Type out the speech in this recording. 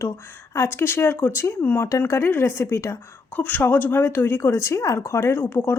আজকে শেয়ার করছি মটন কারির রেসিপিটা। খুব সহজভাবে তৈরি করেছি আর ঘরের উপকরণ।